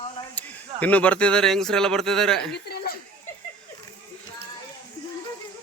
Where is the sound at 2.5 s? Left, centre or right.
Left.